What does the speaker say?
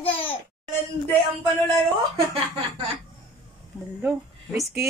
Hindi, ang panulay oh. Mulo. Whiskey.